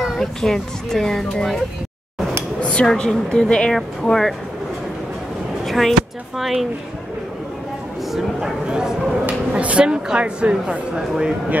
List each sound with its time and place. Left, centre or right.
0.0 s speech: centre
2.6 s dishes: centre
2.9 s speech: centre
5.7 s speech: centre
8.1 s speech: centre